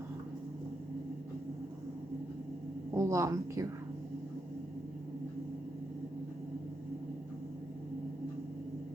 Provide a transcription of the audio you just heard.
Уламків.